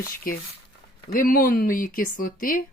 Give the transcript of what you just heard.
Лимонної кислоти.